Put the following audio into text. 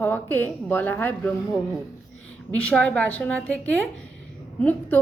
হওয়াকে বলা হয় ব্রহ্মভূত। বিষয় বাসনা থেকে মুক্ত।